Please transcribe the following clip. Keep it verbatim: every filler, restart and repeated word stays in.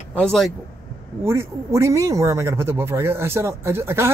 I was like, what do you, what do you mean, where am I gonna put the woofer? I, I said, I, I, I